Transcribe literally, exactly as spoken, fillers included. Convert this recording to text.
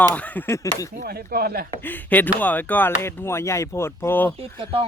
หัวเฮ็ดก่อนแหละ เฮ็ดหัวไว้ก่อนแล้วเฮ็ดหัวใหญ่โพดโพ ติดก็ต้อง